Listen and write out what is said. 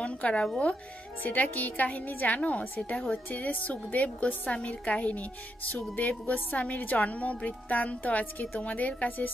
করাবো। সেটা কি কাহিনী জানো? সেটা হচ্ছে যে শুকদেব গোস্বামীর কাহিনী। শুকদেব গোস্বামীর জন্ম বৃত্তান্ত আজকে তোমাদের কাছে।